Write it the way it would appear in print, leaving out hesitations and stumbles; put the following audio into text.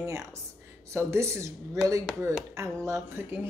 Else. So this is really good. I love cooking.